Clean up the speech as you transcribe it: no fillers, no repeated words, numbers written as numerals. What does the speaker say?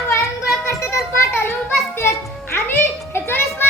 आंघोळ करते तर पाटाला बसतेत आणि हे गणेश.